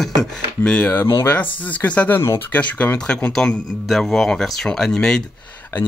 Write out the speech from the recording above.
Mais bon, on verra ce que ça donne. Mais en tout cas, je suis quand même très content d'avoir en version animated.